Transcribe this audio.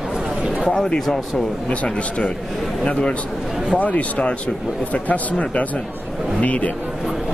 Quality is also misunderstood. In other words, quality starts with if the customer doesn't need it.